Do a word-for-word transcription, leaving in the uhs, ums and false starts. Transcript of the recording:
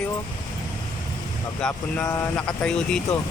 Maghapon na nakatayo dito.